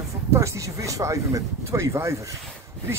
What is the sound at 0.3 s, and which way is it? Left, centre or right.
Speech, right.